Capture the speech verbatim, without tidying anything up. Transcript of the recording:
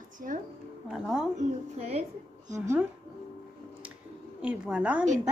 Tiens. Voilà. Une fraise. Et voilà. من.